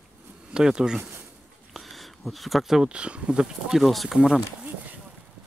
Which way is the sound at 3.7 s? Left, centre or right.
Centre.